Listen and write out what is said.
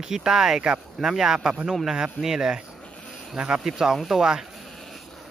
ขี้ใต้กับน้ำยาปรับผ้านุ่มนะครับ นี่เลย นะครับ12 ตัว